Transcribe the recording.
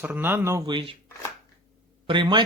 На новий. Приймайте.